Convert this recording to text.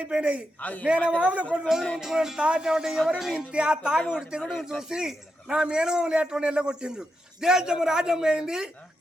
అయిపోయినాయి. మేనమామలు కొన్ని రోజులు ఉంచుకున్నాడు. తాగటం ఎవరు నేను తాగుడు తెగుడు చూసి నా మేనమామలు ఎటువంటి ఎల్లగొట్టిండ్రు. దేశము రాజ్యం అయింది.